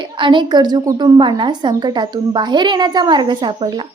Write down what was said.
अनेक गरजू कुटुंबांना संकटातून बाहेर येण्याचा मार्ग सापडला.